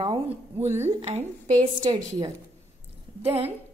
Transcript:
Brown wool and pasted here. Then